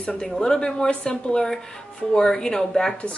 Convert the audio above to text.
Something a little bit more simpler for, you know, back to